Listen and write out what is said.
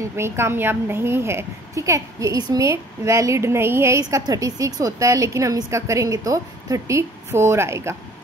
में कामयाब नहीं है, ठीक है, ये इसमें वैलिड नहीं है। इसका 36 होता है लेकिन हम इसका करेंगे तो 34 आएगा।